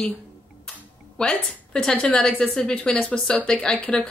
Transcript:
What? The tension that existed between us was so thick I could have